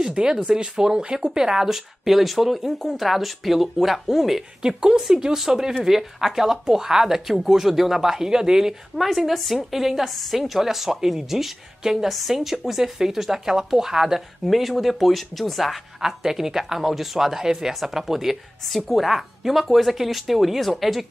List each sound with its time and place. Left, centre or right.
0.0 s a sound: centre
0.5 s a woman's voice: centre
8.9 s a woman's voice: centre
14.4 s speech: centre
16.0 s a woman's voice: centre